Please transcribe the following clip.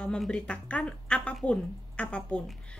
Memberitakan apapun, apapun.